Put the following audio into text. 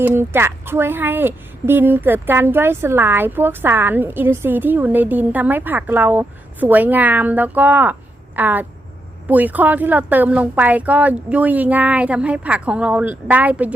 นจะช่วยให้ดินเกิดการย่อยสลายพวกสารอินทรีย์ที่อยู่ในดินทำให้ผักเราสวยงามแล้วก็ ปุ๋ยคอกที่เราเติมลงไปก็ยุ่ยง่ายทำให้ผักของเราได้ประโยชน์